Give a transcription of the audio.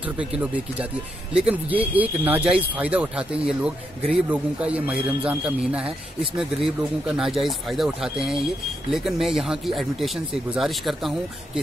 रुपए किलो बेची जाती है। लेकिन ये एक नाजायज़ फ़ायदा उठाते हैं ये लोग गरीब लोगों का। ये माह रमज़ान का महीना है, इसमें गरीब लोगों का नाजायज़ फ़ायदा उठाते हैं ये। लेकिन मैं यहाँ की एडमिनिस्ट्रेशन से गुजारिश करता हूँ कि।